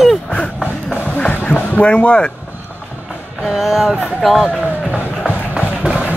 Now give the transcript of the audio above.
When what? I've forgotten.